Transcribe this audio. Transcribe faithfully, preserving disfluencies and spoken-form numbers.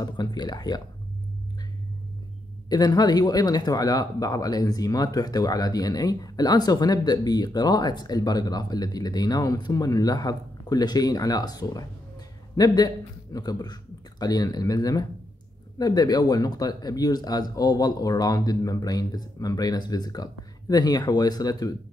سابقا في الأحياء. إذا هذه هو أيضا يحتوي على بعض الإنزيمات ويحتوي على DNA. الآن سوف نبدأ بقراءة ال paragraph الذي لدينا ومن ثم نلاحظ كل شيء على الصورة. نبدأ، نكبر قليلا الملزمة. نبدأ بأول نقطة، appears as oval or rounded membrane membranous vesicle. إذا هي حويصلة.